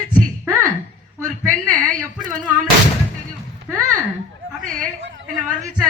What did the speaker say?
ஒரு பெண்ணை எப்படி வந்து ஆம்பளை தெரியும். அப்படியே என்ன வர்ணிச்சா.